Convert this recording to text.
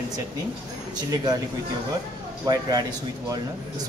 Chutney, chili garlic with yogurt, white radish with walnut.